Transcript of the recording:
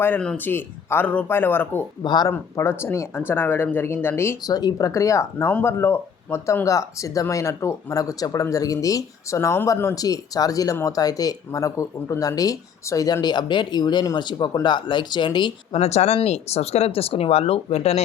నుంచి 6 రూపాయల వరకు భారం పడొచ్చని అంచనా వేయడం జరిగిందండి. సో ఈ ప్రక్రియ నవంబర్లో మొత్తంగా సిద్ధమైనట్టు మనకు చెప్పడం జరిగింది. సో నవంబర్ నుంచి ఛార్జీల మోత అయితే మనకు ఉంటుందండి. సో ఇదండి అప్డేట్. ఈ వీడియోని మర్చిపోకుండా లైక్ చేయండి. మన ఛానల్ని సబ్స్క్రైబ్ చేసుకునే వాళ్ళు వెంటనే.